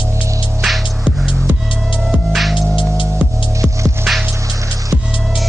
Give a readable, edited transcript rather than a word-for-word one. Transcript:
(no speech)